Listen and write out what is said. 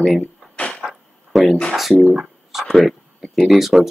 7.2 squared. Okay, this is equal